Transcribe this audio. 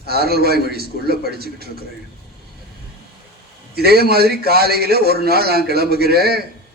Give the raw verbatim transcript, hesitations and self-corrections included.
ஆரல்வாய்மொழி ஸ்கூலில் படிச்சுக்கிட்டு இருக்கிறேன். இதே மாதிரி காலையில் ஒரு நாள் நான் கிளம்புகிறேன்.